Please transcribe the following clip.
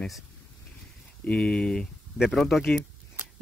Y de pronto aquí.